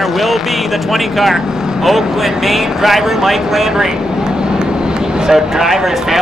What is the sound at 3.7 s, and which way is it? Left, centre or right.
Speech, right.